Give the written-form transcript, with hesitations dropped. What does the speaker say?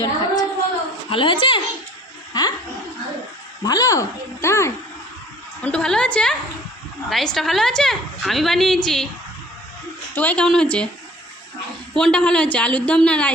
খাচ্ছে। ভালো হয়েছে? হ্যাঁ, ভালো। তাই কোনটা ভালো হয়েছে? রাইসটা ভালো হয়েছে? আমি বানিয়েছি। টুকাই কেমন হয়েছে? কোনটা ভালো হয়েছে, আলুর দম না রাইস?